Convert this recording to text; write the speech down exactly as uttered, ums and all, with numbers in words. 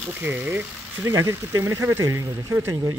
오케이. 주둥이 안 켜졌기 때문에 카뷰레터 열린 거죠. 카뷰레터 이거.